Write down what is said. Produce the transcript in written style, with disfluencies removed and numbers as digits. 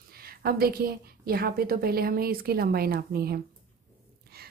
अब देखिए यहाँ पे तो पहले हमें इसकी लंबाई नापनी है।